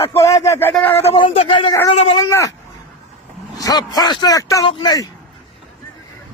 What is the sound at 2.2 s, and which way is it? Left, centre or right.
Speech, centre.